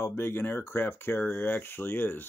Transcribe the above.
How big an aircraft carrier actually is.